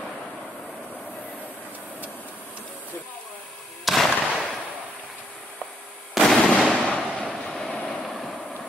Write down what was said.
(no speech)